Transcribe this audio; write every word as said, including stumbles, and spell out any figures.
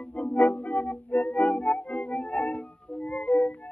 (no speech)